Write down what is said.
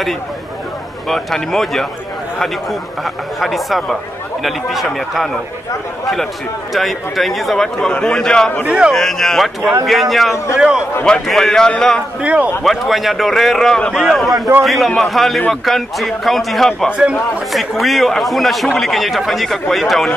Tani 1 hadi 7 inalipisha 500 kila trip. Tutaingiza watu wa Ugunja, watu wa Ugenya, watu wa Yala, watu wa Nyadorera, kila mahali wa county hapa. Siku hiyo hakuna shughuli kenye itafanyika kwa hii town.